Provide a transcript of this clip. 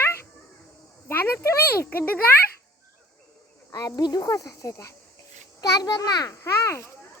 জানো তুমি কুদুগা? আর বিডু কথা সেটা কাটবে না। হ্যাঁ।